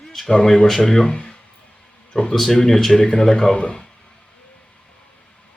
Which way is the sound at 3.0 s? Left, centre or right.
Centre.